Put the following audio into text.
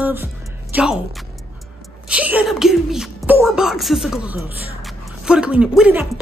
Yo, she ended up giving me 4 boxes of gloves for the cleaning. We didn't have to